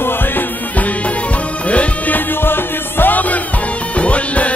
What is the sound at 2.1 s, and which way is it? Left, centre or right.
Music, left.